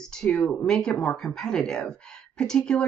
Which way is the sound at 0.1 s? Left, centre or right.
Centre.